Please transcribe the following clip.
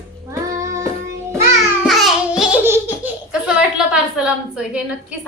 Bye. कसं वाटलं parcel आमचं हे नक्की.